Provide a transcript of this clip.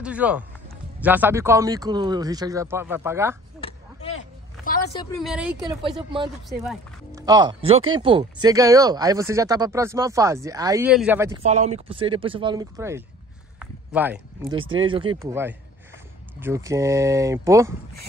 João, já sabe qual mico o Richard vai pagar? É, fala seu primeiro aí que depois eu mando pra você, vai. Ó, Jokenpô, você ganhou, aí você já tá pra próxima fase. Aí ele já vai ter que falar o mico pra você e depois você fala o mico pra ele. Vai, 1, 2, 3, Jokenpô, vai. Jokenpô.